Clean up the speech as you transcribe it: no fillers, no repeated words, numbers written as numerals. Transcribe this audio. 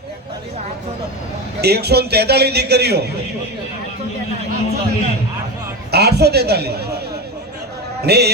143 દીકરીઓ, 843 ને.